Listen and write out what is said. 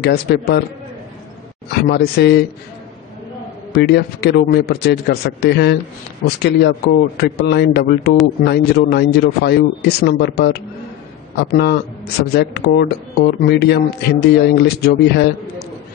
Gas paper हमारे से PDF के रूप में परचेज कर सकते हैं। उसके लिए आपको 9992290905 इस नंबर पर अपना सब्जेक्ट कोड और मीडियम हिंदी या इंग्लिश जो भी है।